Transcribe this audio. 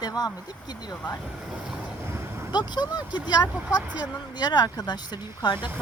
Devam edip gidiyorlar. Bakıyorlar ki diğer papatyanın diğer arkadaşları yukarıda.